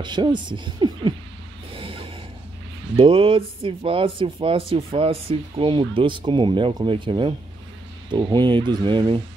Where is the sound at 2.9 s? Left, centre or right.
Right.